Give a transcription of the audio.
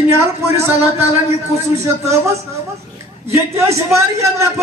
نِہال پوٗرِس اللہ تعالیٰ ہن یہِ خصوٗصیت تھٲومٕژ۔ ییٚتہِ ٲسۍ واریاہ نفر۔